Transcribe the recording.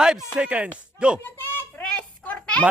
5 seconds. Go. Tres Cortez.